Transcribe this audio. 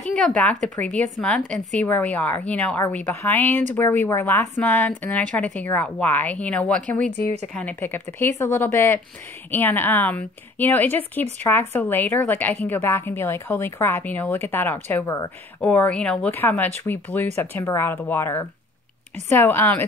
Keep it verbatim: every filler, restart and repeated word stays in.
I can go back the previous month and see where we are. You know, are we behind where we were last month? And then I try to figure out why. You know, what can we do to kind of pick up the pace a little bit? And, um, you know, it just keeps track. So later, like I can go back and be like, holy crap, you know, look at that October, or, you know, look how much we blew September out of the water. So, um,